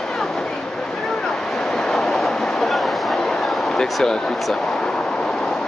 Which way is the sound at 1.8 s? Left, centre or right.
Centre.